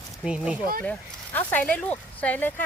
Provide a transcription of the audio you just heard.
นี่นี่ บอกเลยเอาใส่เลยลูกใส่เลยค่ะ